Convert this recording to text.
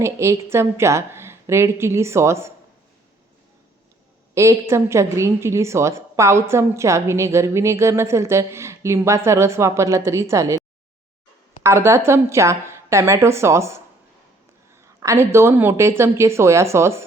1 चमचा red chilli sauce, 1 चमचा green chilli sauce, पाव चमचा विनेगर. विनेगर नसेल तर लिंबाचा रस वापरला तरी चालेल. अर्धा चमचा टमॅटो सॉस आणि 2 मोठे चमचे सोया सॉस.